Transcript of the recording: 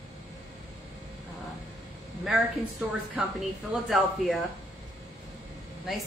American Stores Company, Philadelphia. Nice.